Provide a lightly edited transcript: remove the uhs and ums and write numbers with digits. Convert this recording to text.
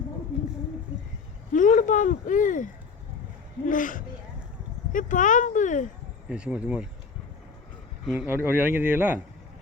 மூணு பாம்பு. ஏ, பாம்பு. ஏ, சும்மா சும்மா இரு. ம், அப்படி அப்படி இறங்கிட்டீங்களா?